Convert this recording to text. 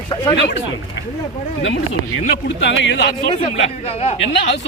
இதை மட்டும் சொல்லுங்க, இதை மட்டும் சொல்லுங்க. என்ன கொடுத்தாங்க, எது அது சொல்லணும்ல, என்ன அது.